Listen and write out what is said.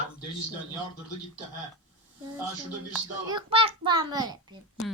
Denizden yardırdı gitti he. Ha, şurada birisi daha var. Yok bak, ben böyle yapayım.